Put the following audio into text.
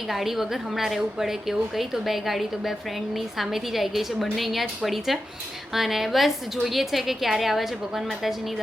ગાડી વગર હમણાં રહેવું પડે કે એવું કંઈ. તો બે ગાડી તો બે ફ્રેન્ડની સામેથી જ આવી ગઈ છે, બંને અહીંયા જ પડી છે. અને બસ જોઈએ છે કે ક્યારે આવે છે ભગવાન માતાજીની.